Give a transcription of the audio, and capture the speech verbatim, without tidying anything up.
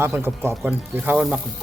เพิ่นกรอบๆก่อนเดี๋ยวเขามันมัก